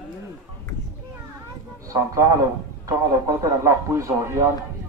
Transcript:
Samtlang a lo tanga lo kal ten an lakpui zawh hian.